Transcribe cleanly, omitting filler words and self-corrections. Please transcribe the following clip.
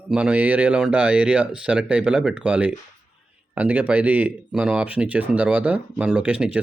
మనం ఏ ఏరియాలో ఉంటే ఆ ఏరియా సెలెక్ట్ అయిపోయేలా పెట్టుకోవాలి. అందుకే పైది మనం ఆప్షన్ ఇచ్చేసిన తర్వాత మన లొకేషన్ ఇచ్చేసి.